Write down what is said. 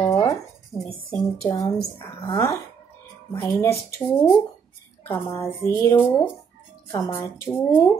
Missing terms are -2, 0, 2.